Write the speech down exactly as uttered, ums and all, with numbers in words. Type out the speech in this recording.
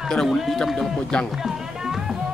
Terewul itam dama ko jàng.